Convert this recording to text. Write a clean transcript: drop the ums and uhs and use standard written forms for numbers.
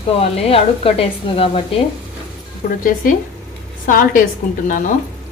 అడుగు కట్టేస్తుంది కాబట్టి ఇప్పుడు వచ్చేసి సాల్ట్ వేసుకుంటున్నాను.